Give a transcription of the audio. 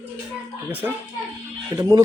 ঠিক আছে। এটা মূলত।